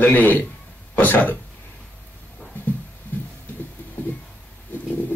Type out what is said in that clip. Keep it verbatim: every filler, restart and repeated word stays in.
ಹೊಸದು.